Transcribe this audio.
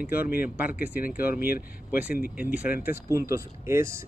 Que dormir en parques, tienen que dormir pues en diferentes puntos. Es